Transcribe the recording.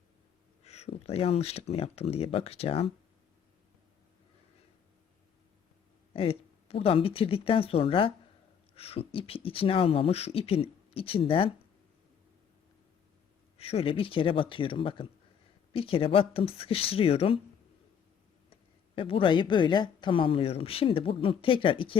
Şurada yanlışlık mı yaptım diye bakacağım. Evet, buradan bitirdikten sonra şu ipi içine almamış, şu ipin içinden şöyle bir kere batıyorum. Bakın, bir kere battım, sıkıştırıyorum ve burayı böyle tamamlıyorum. Şimdi bunu tekrar ikiye